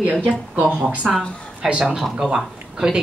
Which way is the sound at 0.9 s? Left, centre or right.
Right.